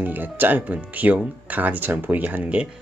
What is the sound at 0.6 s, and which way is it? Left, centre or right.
Speech, right.